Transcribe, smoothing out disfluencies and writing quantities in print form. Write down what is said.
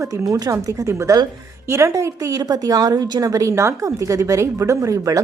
23ஆம் திகதி முதல் 2026 ஜனவரி 4ஆம் திகதி வரை விடுமுறை.